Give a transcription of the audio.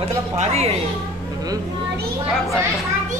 मतलब भारी है ये। सब।